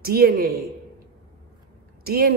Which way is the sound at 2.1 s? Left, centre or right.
Right.